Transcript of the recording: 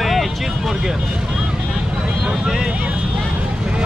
Cheeseburger. Okay.